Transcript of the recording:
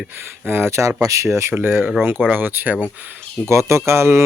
চারপাশে আসলে রং করা হচ্ছে এবং গতকাল।